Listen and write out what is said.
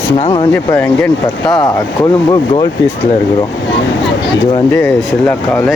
நாங்கள் வந்து இப்போ எங்கேன்னு பார்த்தா கொழும்பு கோல் பீஸில் இருக்கிறோம். இது வந்து ஸ்ரீலங்காவில்.